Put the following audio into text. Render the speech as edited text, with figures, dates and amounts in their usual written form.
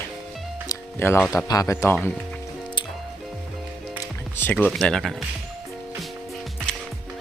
เดี๋ยวเราตัดภาพไปตอน เช็ครถเลยแล้วกัน